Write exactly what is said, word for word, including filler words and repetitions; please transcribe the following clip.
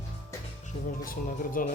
Przeważnie są nagrodzone.